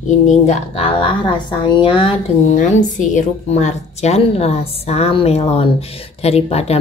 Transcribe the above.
Ini nggak kalah rasanya dengan sirup marjan rasa melon. Daripada